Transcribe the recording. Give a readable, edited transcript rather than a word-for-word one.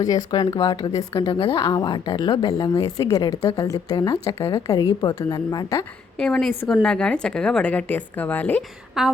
చేసుకోవడానికి వాటర్ తీసుకుంటాం కదా, ఆ వాటర్లో బెల్లం వేసి గెరెడితో కలిపితే చక్కగా కరిగిపోతుంది అనమాట. ఏమైనా ఇసుకున్నా కానీ చక్కగా వడగట్టేసుకోవాలి. ఆ.